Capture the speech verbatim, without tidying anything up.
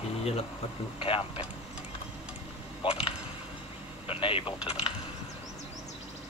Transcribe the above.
Yellow button. Campaign. Button. Enable to.